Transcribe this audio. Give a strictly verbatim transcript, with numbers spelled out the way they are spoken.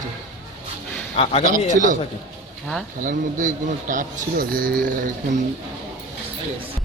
আ- আগামী ছিল? আশা কি? হ্যাঁ। খেলার মধ্যে কোনো টাফ ছিল যে এখন?